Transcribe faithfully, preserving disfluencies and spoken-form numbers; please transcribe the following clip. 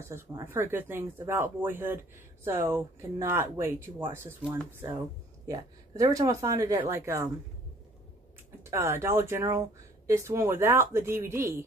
This one. I've heard good things about Boyhood, so cannot wait to watch this one. So yeah, because every time I find it at like um uh, Dollar General, it's the one without the D V D.